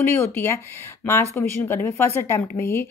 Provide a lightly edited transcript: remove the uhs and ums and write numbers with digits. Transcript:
होती है मार्स को मिशन करने में फर्स्ट अटेम्प्ट में ही।